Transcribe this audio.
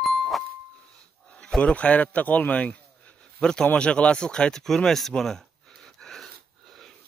Ko'rib hayratda qolmang. Bir tomosha qilasiz, qaytib ko'rmaysiz buni.